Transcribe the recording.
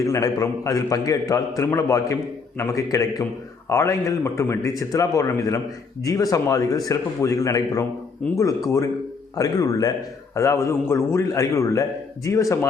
நடைபெறும். அதில் பங்கேற்றால் திருமண பாக்கியம் நமக்கு கிடைக்கும். ஆலயங்களில் மட்டுமின்றி சித்ரா பௌர்ணமி தினம் ஜீவசமாதிகள் சிறப்பு பூஜைகள் நடைபெறும். உங்களுக்கு ஒரு அருகிலுள்ள, அதாவது உங்கள் ஊரில் அருகிலுள்ள ஜீவசமாதி.